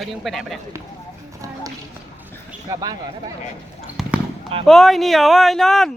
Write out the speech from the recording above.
วันนี้มึงไปไหนมาเนี่ย กลับบ้านก่อนได้ไหม โอ้ยเหนียวไอ้นั่น